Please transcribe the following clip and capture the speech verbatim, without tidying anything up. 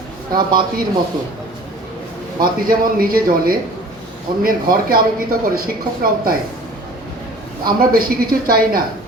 তারা বাতির মতো। বাতি যেমন নিজে জ্বলে, অন্যের ঘরকে আলোকিত করে, শিক্ষকরাও তাই। আমরা বেশি কিছু চাই না।